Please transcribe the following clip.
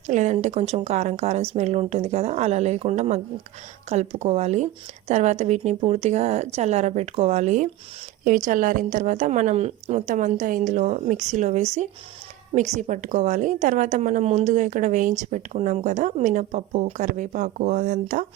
లేదంటే కొంచెం కారం కారం స్మెల్ ఉంటుంది కదా, అలా లేకుండా కలుపుకోవాలి. తర్వాత వీటిని పూర్తిగా చల్లారబెట్టుకోవాలి. ఇవి చల్లారిన తర్వాత మనం మొత్తం అంతా ఇందులో మిక్సీలో వేసి మిక్సీ పట్టుకోవాలి. తర్వాత మనం ముందుగా ఇక్కడ వేయించి పెట్టుకున్నాం కదా మినపప్పు, కరివేపాకు అదంతా.